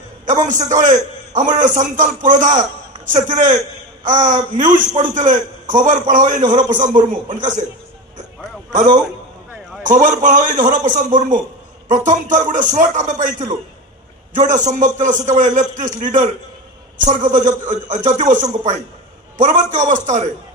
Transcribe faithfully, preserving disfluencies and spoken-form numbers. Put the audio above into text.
ଏବଂ ସେତେବେଳେ ଆମର ସାନ୍ତାଲ ପୁରୋଧା ସେଥିରେ ନ୍ୟୁଜ୍ ପଢୁଥିଲେ, ଖବର ପଢା ହୁଏ ହରପ୍ରସାଦ ମୁର୍ମୁ। ସେ ମାଧବ ଖବର ପଢା ହୁଏ ହରପ୍ରସାଦ ମୁର୍ମୁ। ପ୍ରଥମ ଥର ଗୋଟେ ସ୍ଲଟ୍ ଆମେ ପାଇଥିଲୁ, ଯୋଉଟା ସମ୍ଭବ ଥିଲା ସେତେବେଳେ ଲେଫ୍ଟିଷ୍ଟ ଲିଡର ସ୍ୱର୍ଗତ ଜ୍ୟୋତି ବସୁଙ୍କ ପାଇଁ। ପରବର୍ତ୍ତୀ ଅବସ୍ଥାରେ।